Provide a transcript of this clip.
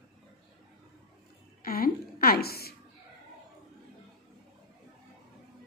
and eyes.